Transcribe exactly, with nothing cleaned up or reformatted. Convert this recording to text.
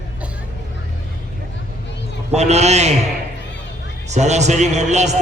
पण आहे सदासजी घडला.